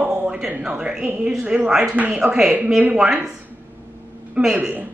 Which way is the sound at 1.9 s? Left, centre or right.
Right.